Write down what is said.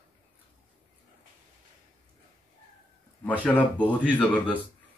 माशाल्लाह बहुत ही ज़बरदस्त।